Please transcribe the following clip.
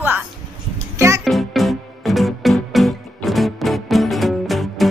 हुआ क्या?